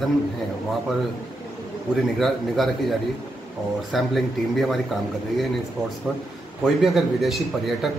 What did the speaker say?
हैं वहाँ पर पूरी निगाह रखी जा रही है और सैम्पलिंग टीम भी हमारी काम कर रही है इन स्पॉट्स पर। कोई भी अगर विदेशी पर्यटक।